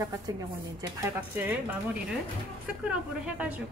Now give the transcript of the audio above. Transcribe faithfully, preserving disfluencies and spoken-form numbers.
같은 경우는 이제 발각질 마무리를 스크럽으로 해가지고.